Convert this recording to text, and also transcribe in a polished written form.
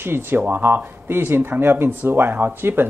酗酒啊哈，第一型糖尿病之外哈，基本。